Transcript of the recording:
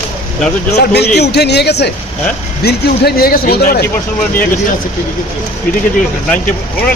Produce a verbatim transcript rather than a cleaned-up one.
যাদের জন্য স্যার, বিল কি উঠে নিয়ে গেছে? হ্যাঁ। বিল কি উঠে নিয়ে গেছে বলতে পারেন? নাইনটি পার্সেন্ট নিয়ে গেছে। পিডিকে জিজ্ঞেস, নাইনটি ওরা।